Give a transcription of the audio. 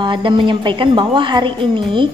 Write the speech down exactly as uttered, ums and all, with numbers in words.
Dan menyampaikan bahwa hari ini.